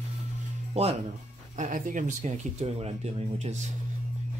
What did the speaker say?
Well, I don't know. I think I'm just going to keep doing what I'm doing, which is